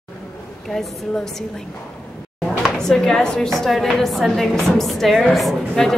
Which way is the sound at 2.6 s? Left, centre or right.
Centre.